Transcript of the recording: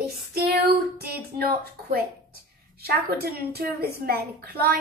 They still did not quit. Shackleton and two of his men climbed.